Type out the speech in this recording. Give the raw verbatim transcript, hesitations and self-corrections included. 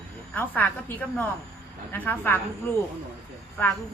เอาฝากกับพี่กับน้องนะคะ ฝากลูกๆ ฝาก